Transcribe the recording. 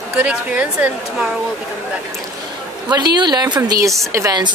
Good experience, and tomorrow we'll be coming back again. What do you learn from these events?